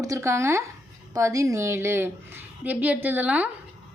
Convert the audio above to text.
கொடுத்துருக்காங்க? 17. இது எப்படி எடுத்து எழுதலாம்?